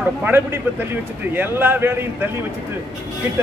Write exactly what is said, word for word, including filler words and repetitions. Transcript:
படப்பிடிப்பை தள்ளி வச்சுட்டு எல்லா வேலையும் தள்ளி வச்சுட்டு கிட்ட.